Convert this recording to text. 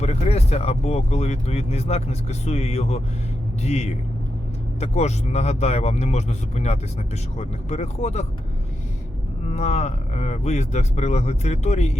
Перехрестя або коли відповідний знак не скасує його дію. Також, нагадаю вам, не можна зупинятись на пішохідних переходах, на виїздах з прилеглих територій.